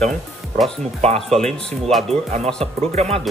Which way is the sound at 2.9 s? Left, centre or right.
Right.